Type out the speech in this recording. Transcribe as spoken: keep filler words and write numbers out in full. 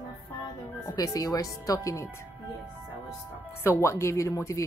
My father was Okay, so you were stuck in it. Yes, I was stuck. So what gave you the motivation?